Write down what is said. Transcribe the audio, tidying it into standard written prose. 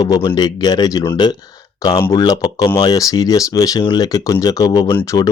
ബോബന്റെ ഗ്യാരേജിലുണ്ട്. കാമ്പുള്ള പക്വമായ serious വേഷങ്ങളിലേക്ക് Kunchacko Boban ചുവട്.